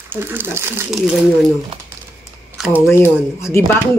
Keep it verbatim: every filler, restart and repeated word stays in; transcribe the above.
Pag iba, iwan nyo, no? O, ngayon. O, di ba? Ang